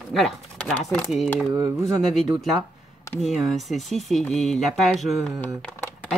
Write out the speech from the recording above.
Voilà, là, ça c'est, vous en avez d'autres là, mais celle-ci c'est la page.